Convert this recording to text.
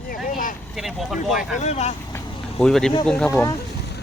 จะเป็นผัวคอนวอยค่ะ อุ้ยสวัสดีพี่กุ้งครับผม